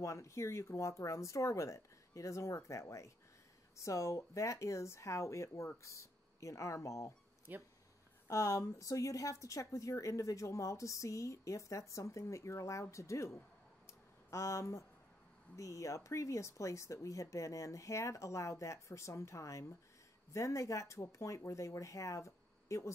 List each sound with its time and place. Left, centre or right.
0.0 s speech: left
7.5 s speech: right
8.3 s speech: left